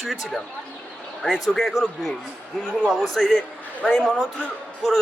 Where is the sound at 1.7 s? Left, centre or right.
Centre.